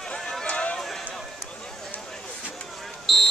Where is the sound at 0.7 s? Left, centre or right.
Centre.